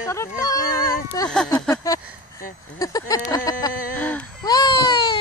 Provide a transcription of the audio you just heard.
Da, da, da.